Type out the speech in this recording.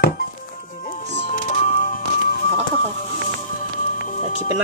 I could do this. I keep an